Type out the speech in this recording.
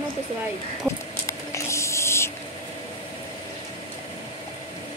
Sesuai.